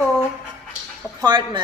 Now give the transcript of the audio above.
Apartment.